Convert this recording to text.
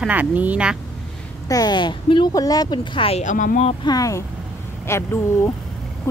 ขนาดนี้นะ แต่ไม่รู้คนแรกเป็นใครเอามามอบให้ แอบดู